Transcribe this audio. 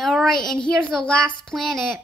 Alright, and here's the last planet.